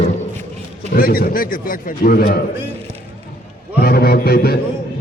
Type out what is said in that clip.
ಇವಾಗ ಪ್ರಾರಂಭ ಆಗ್ತಾ ಇದೆ.